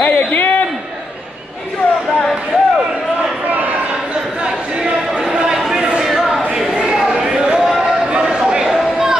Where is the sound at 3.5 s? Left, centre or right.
Right.